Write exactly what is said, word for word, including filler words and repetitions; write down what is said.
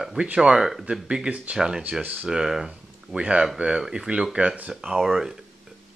Which are the biggest challenges uh, we have uh, if we look at our